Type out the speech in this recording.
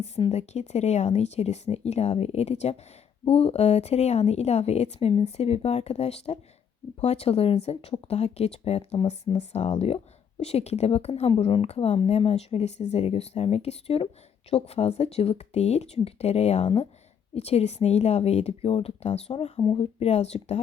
Arasındaki tereyağını içerisine ilave edeceğim. Bu tereyağını ilave etmemin sebebi arkadaşlar, poğaçalarınızın çok daha geç bayatlamasını sağlıyor. Bu şekilde bakın hamurun kıvamını hemen şöyle sizlere göstermek istiyorum. Çok fazla cıvık değil çünkü tereyağını içerisine ilave edip yoğurduktan sonra hamur birazcık daha